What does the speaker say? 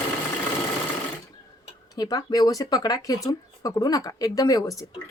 हे पहा, व्यवस्थित पकडा, खेचून पकडू नका, एकदम व्यवस्थित.